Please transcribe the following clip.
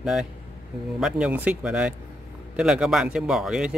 Đây, bắt nhông xích vào đây. Tức là các bạn sẽ bỏ cái.